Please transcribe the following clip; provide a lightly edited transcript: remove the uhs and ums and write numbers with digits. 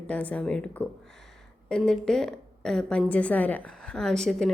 കിട്ടാൻ സമയമെടുക്കും. എന്നിട്ട് പഞ്ചസാര ആവശ്യത്തിന്.